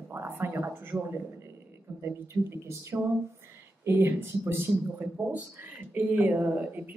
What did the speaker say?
Bon, à la fin, il y aura toujours, comme d'habitude, les questions et, si possible, nos réponses. Et puis,